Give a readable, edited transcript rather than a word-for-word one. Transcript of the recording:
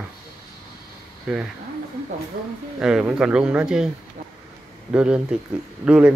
Đưa ra. Đó, nó cũng còn rung chứ. Ừ, vẫn còn rung đó chứ. Đưa lên thì đưa lên.